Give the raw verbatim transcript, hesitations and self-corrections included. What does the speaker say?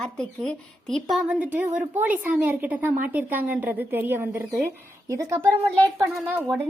கார்த்திக்கு தீபா வந்துட்டு ஒரு போலி சாமியார் கிட்ட தான் மாட்டிருக்காங்கன்றது தெரிய வந்துருது. இதுக்கப்புறமும் லேட் பண்ணாம உடனே.